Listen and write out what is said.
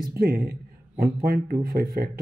इसमें 1.25 फैक्टर।